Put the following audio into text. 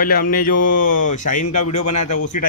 पहले हमने जो शाहीन का वीडियो बनाया था उसी टाइप।